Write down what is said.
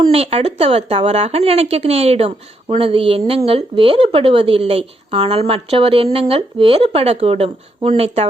உன்னை அடுத்தவர் தவறாக நினைக்க நேரிடும். உனது எண்ணங்கள் வேறுபடுவதில்லை, ஆனால் மற்றவர் எண்ணங்கள் வேறுபடக்கூடும். உன்னை.